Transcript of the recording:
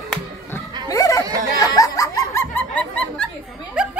Mire.